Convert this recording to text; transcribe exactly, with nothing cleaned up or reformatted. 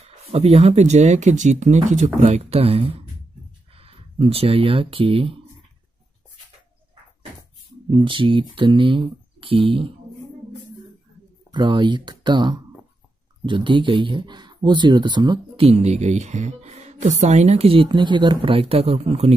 अब यहाँ पे जया के जीतने की जो प्रायिकता है, जया के जीतने की प्रायिकता जो दी गई है वो जीरो दशमलव तीन दी गई है। तो साइना के जीतने की अगर प्रायिकता अगर उनको।